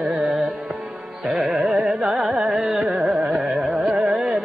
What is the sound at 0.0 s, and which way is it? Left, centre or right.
Music, centre.